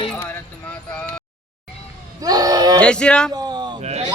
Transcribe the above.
Jai Sriram.